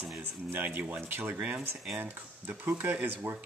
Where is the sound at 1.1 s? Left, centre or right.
Right.